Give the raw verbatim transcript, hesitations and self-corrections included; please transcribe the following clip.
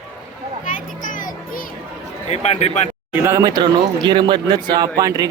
हे पांढरी पांढरी. हे बघा मित्रांनो, गिरमधनच अं, पांढरी.